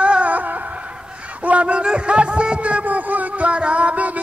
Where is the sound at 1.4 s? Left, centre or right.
Right.